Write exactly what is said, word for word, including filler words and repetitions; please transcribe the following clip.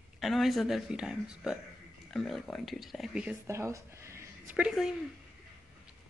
I know I said that a few times, but I'm really going to today because the house is pretty clean.